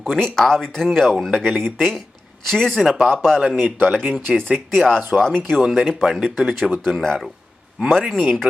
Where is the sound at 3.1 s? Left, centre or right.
Centre.